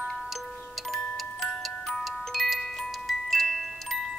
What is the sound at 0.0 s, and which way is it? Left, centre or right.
Music, centre.